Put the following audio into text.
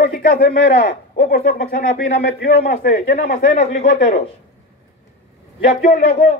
Όχι κάθε μέρα, όπως το έχουμε ξαναπεί, να μετριόμαστε και να είμαστε ένας λιγότερος. Για ποιο λόγο;